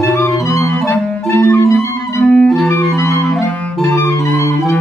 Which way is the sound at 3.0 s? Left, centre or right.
Left.